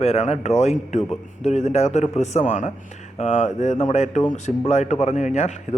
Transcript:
പേരാണ് drawing tube. ഇതിന്റെ അകത്തൊരു പ്രിസമാണ്. ഇത് നമ്മുടെ ഏറ്റവും സിമ്പിളായിട്ട് പറഞ്ഞു കഴിഞ്ഞാൽ ഇത്.